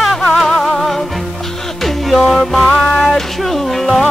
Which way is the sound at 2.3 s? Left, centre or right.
Centre.